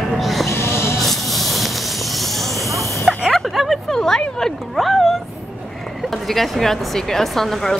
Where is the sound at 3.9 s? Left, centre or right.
Centre.